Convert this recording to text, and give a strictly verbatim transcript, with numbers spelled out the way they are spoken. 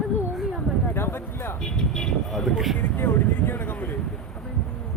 Zoom ചെയ്യാൻ പറ്റാത്ത. ഇടാൻ പറ്റില്ല. അത് പൊട്ടിയിരിക്കുക, ഒടിഞ്ഞിരിക്കുകയാണ് കമ്മല്. അപ്പൊ എന്ത് ചെയ്യും?